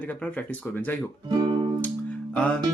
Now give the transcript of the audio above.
থেকে আপনারা প্র্যাকটিস করবেন। যাই হোক, আমি।